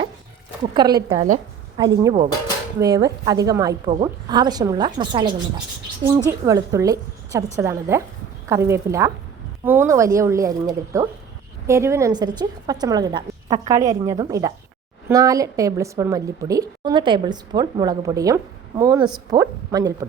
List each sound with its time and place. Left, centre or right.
0.7 s a woman's voice: centre